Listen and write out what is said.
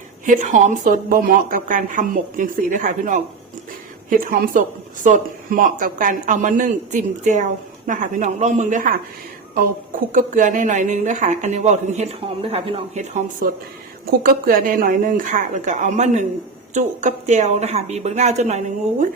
เห็ดหอมสดบ่เหมาะกับการทำหมกจังซี่เด้อค่ะพี่น้อง เห็ดหอมสดสดเหมาะกับการเอามานึ่งจิ้มแจ่วนะคะ พี่น้องลองมึงเด้อค่ะ เอาคลุกกับเกลือหน่อยๆนึงเด้อค่ะ อันนี้บอกถึงเห็ดหอมเด้อค่ะ พี่น้องเห็ดหอมสดคลุกกับเกลือหน่อยๆนึงค่ะ แล้วก็เอามานึ่งจุกับแจ่วนะคะ บีบบักนาวจักหน่อยหนึ่งโอ้ย